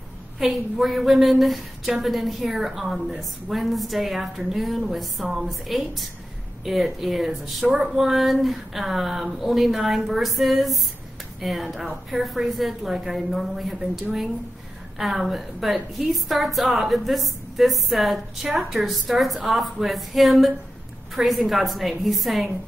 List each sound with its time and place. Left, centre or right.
0.4 s a woman's voice: centre
7.6 s speech: centre
7.9 s a woman's voice: centre
15.0 s a woman's voice: centre